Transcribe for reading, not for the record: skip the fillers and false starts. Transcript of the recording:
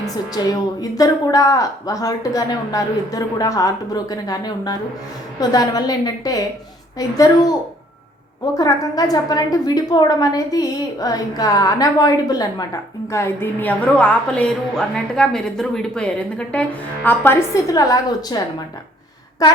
వచ్చాయో ఇద్దరు కూడా హర్ట్గానే ఉన్నారు, ఇద్దరు కూడా హార్ట్ బ్రోకెన్గానే ఉన్నారు. సో దానివల్ల ఏంటంటే ఇద్దరు ఒక రకంగా చెప్పాలంటే విడిపోవడం అనేది ఇంకా అన్అవాయిడబుల్ అనమాట. ఇంకా దీన్ని ఎవరూ ఆపలేరు అన్నట్టుగా మీరిద్దరూ విడిపోయారు. ఎందుకంటే ఆ పరిస్థితులు అలాగ వచ్చాయన్నమాట. కానీ